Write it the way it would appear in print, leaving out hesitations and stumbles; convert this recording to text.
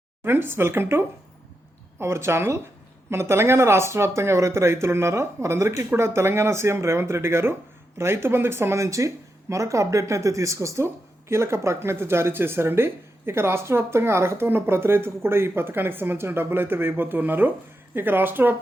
Friends, welcome to our channel. మన తెలంగాణ రాష్ట్ర వ్యాప్తంగా ఎవరైతే రైతులు ఉన్నారో వారందరికీ కూడా తెలంగాణ సీఎం రేవంత్ రెడ్డి గారు రైతు బంధుకు సంబంధించి మరొక అప్డేట్ని అయితే తీసుకొస్తూ కీలక ప్రకటన అయితే జారీ చేశారండి. ఇక రాష్ట్ర వ్యాప్తంగా అర్హత ఉన్న ప్రతి రైతుకు కూడా ఈ పథకానికి సంబంధించిన డబ్బులు అయితే వేయబోతున్నారు. ఇక రాష్ట్ర